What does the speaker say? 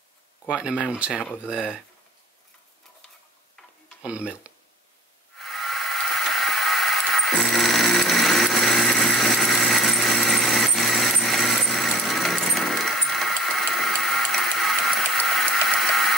Quite an amount out of there on the mill.